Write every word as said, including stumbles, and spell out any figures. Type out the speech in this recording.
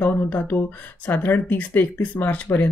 होता तो साधारण तीस ते एकतीस मार्चपर्यंत.